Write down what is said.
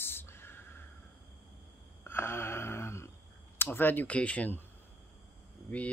Of education. We